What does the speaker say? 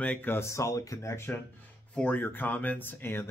Make a solid connection for your comments and